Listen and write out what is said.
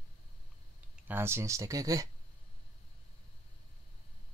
安心して食え食え。